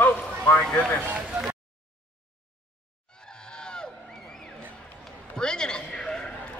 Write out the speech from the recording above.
Oh my goodness. Bringing it.